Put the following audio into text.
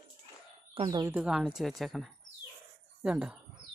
കണ്ടോ, ഇത് കാണിച്ചു വെച്ചേക്കണേ. ഇതുണ്ടോ?